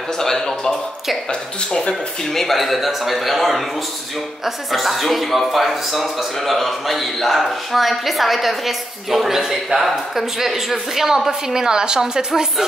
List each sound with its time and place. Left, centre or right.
0.2 s speech: centre
2.3 s a man's voice: centre
4.7 s a man's voice: centre